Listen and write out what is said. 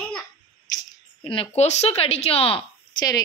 என்ன கொசு கடிக்கும். சரி.